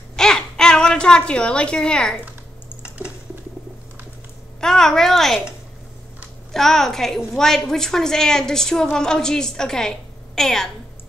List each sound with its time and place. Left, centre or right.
0.1 s babbling: centre
3.0 s a sound: right
4.6 s a child's voice: centre
6.5 s a child's voice: centre